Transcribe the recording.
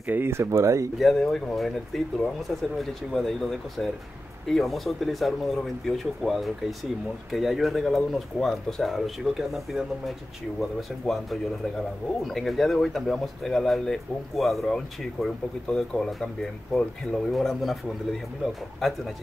Que hice por ahí. El día de hoy, como ven en el título, vamos a hacer una chichigua de hilo de coser y vamos a utilizar uno de los 28 cuadros que hicimos, que ya yo he regalado unos cuantos. O sea, a los chicos que andan pidiéndome chichigua de vez en cuando, yo les he regalado uno. En el día de hoy también vamos a regalarle un cuadro a un chico y un poquito de cola también, porque lo vi volando una funda y le dije: mi loco, hazte una